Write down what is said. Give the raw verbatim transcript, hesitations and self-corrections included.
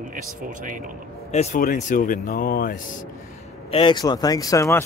S fourteen on them. S fourteen Sylvian, nice. Excellent, thank you so much.